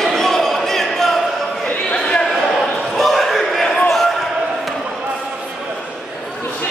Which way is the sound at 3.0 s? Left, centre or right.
Centre.